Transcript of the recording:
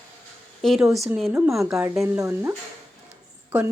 ఈరోజు నేను మా గార్డెన్లో ఉన్న కొన్ని